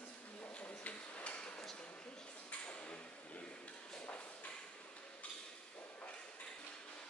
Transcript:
Verständlich.